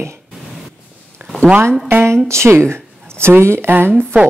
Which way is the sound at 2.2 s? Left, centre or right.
Right.